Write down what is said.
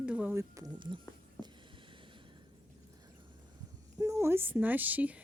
Повно. Ну, ось наші.